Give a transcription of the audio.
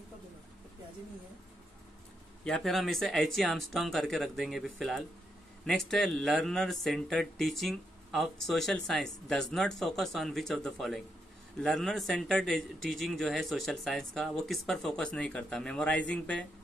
या फिर हम इसे HE Armstrong करके रख देंगे अभी फिलहाल। नेक्स्ट है learner centred teaching of social science does not focus on which of the following. Learner centred teaching जो है सोशल साइंस का, वो किस पर फोकस नहीं करता? मेमोराइजिंग पे,